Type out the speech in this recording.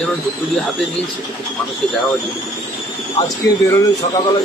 ধূপধুপি হাতে নিয়েছে মানুষকে দেখাবার জন্য। আজকে বেরোলেন সকালবেলা।